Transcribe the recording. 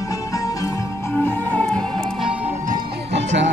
Forza.